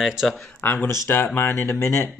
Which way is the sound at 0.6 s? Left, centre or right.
Left.